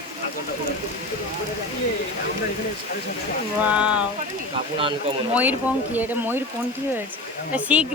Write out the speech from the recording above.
Wow, কাপড় uncommon. ময়ূরপঙ্খী, এটা ময়ূরপঙ্খী হয়েছে। এটা।